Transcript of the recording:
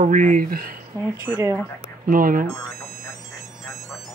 Read. Don't you do? No, I don't.